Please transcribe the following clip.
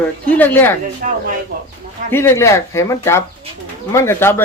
ที่แรกๆ เศร้าไหมบอก ที่แรกๆให้มันจับ มันก็จับ